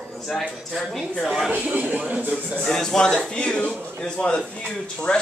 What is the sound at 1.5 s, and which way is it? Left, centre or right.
Speech, right.